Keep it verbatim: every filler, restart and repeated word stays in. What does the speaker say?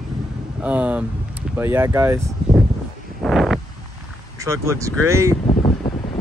Um, but yeah, guys, truck looks great.